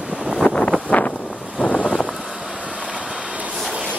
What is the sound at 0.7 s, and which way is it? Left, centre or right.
Wind, left.